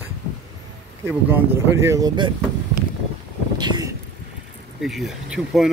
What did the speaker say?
Okay, we'll go under the hood here a little bit. Here's your 2.0.